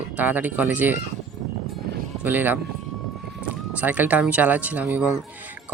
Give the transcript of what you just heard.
তাড়াতাড়ি কলেজে চলে এলাম। সাইকেলটা আমি চালাচ্ছিলাম এবং।